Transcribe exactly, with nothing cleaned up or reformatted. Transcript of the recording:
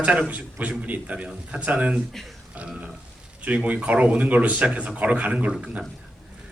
타짜를 보신, 보신 분이 있다면 타짜는 어, 주인공이 걸어오는 걸로 시작해서 걸어가는 걸로 끝납니다.